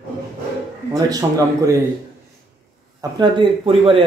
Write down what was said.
অনেক সংগ্রাম করে আপনাদের পরিবারে।